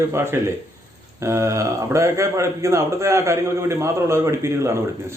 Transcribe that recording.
ഭാഷയല്ലേ. അവിടെയൊക്കെ പഠിപ്പിക്കുന്ന അവിടുത്തെ ആ കാര്യങ്ങൾക്ക് വേണ്ടി മാത്രമുള്ള പഠിപ്പീരുകളാണ് പഠിപ്പിക്കുന്നത്.